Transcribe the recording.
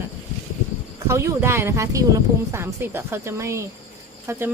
เขาอยู่ได้นะคะ ที่อุณหภูมิ 30อ่ะเขาจะไม่